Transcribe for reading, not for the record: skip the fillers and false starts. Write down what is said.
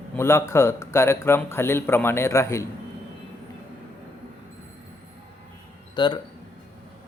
मुलाखत कार्यक्रम खालीलप्रमाणे राहील. तर.